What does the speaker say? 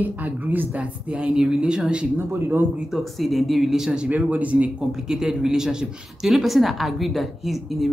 Agrees that they are in a relationship. Nobody don gree talk say dem dey relationship. Everybody's in a complicated relationship. The only person that agreed that he's in a